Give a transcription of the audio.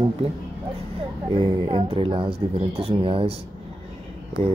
Simple entre las diferentes unidades.